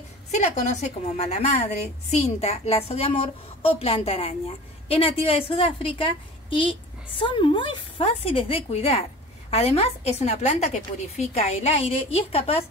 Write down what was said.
Se la conoce como mala madre, cinta, lazo de amor o planta araña. Es nativa de Sudáfrica y son muy fáciles de cuidar. Además, es una planta que purifica el aire y es capaz